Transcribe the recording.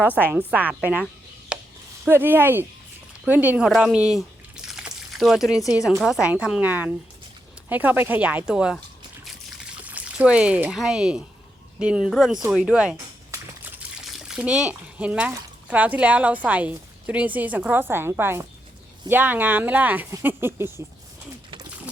ราะห์แสงสาดไปนะ เพื่อที่ให้ พื้นดินของเรามี ตัวจุลินทรีย์สังเคราะห์แสงทำงาน ให้เข้าไปขยายตัว ช่วยให้ ดินร่วนซุยด้วย ทีนี้เห็นไหมคราวที่แล้วเราใส่จุลินทรีย์สังเคราะห์แสงไป หญ้างามไหมล่ะ